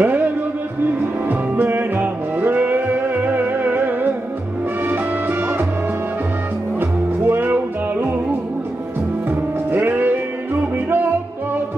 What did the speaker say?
Pero de ti me enamoré. Fue una luz que iluminó todo.